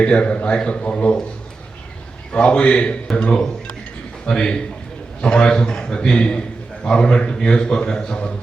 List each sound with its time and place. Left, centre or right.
0.0 s a man's voice: left
2.3 s a man's voice: left
3.3 s a man's voice: centre